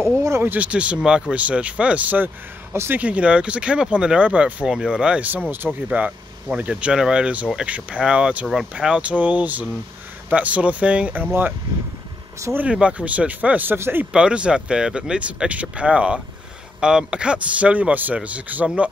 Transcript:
Or why don't we just do some market research first? So I was thinking, you know, because it came up on the narrowboat forum the other day, someone was talking about wanting to get generators or extra power to run power tools and that sort of thing. And I'm like, so I want to do market research first. So if there's any boaters out there that need some extra power, I can't sell you my services because I'm not